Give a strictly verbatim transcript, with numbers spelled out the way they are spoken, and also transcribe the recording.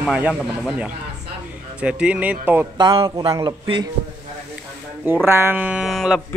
Lumayan teman-teman ya. Jadi ini total kurang lebih kurang lebih.